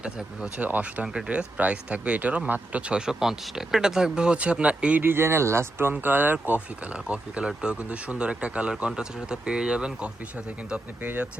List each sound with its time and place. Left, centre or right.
0.0 s speech: centre
0.6 s speech: right
5.0 s speech: right
5.9 s speech: right